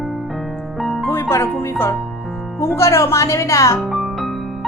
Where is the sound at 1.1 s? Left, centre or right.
Left.